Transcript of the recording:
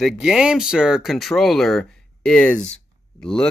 The GameSir controller is looking.